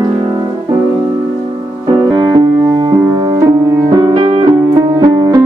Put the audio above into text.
(no speech)